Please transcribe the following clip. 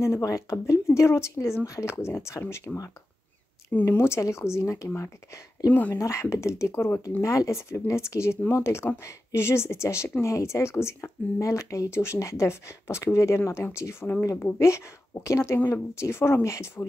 نبغي قبل ما ندير روتين لازم نخلي الكوزينة تخرمش كيما هكا، نموت على الكوزينة كيما هكاك. المهم أنا راح نبدل الديكور، ولكن مع الأسف البنات كي جيت نمونطي لكم الجزء تاع الشكل النهائي تاع الكوزينة ما لقيتوش نحذف، parce que ولادي نعطيهم تليفونهم يلعبوا به، وكي نعطيهم يلعبوا بالتليفون راهم يحذفوا.